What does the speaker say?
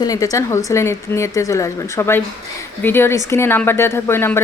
নিতে চান হোলসেলে নিতে চলে আসবেন। সবাই ভিডিওর স্ক্রিনে নাম্বার দেওয়া থাকবে, ওই নাম্বারে।